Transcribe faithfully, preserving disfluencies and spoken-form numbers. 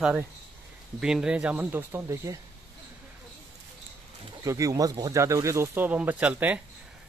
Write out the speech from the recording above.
सारे बीन रहे हैं जामुन दोस्तों, देखिए, क्योंकि उमस बहुत ज़्यादा हो रही है दोस्तों। अब हम बस चलते हैं।